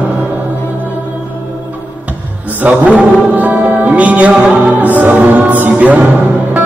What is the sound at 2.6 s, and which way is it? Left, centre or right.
Mantra, right.